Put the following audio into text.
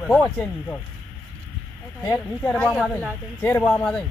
Kowace ni kawai. Ni ta Yarbawa ma zan yi. Ta Yarbawa ma zan yi.